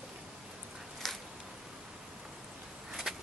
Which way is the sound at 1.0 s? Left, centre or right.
Centre.